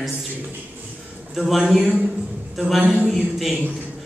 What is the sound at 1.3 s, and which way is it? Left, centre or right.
Speech, centre.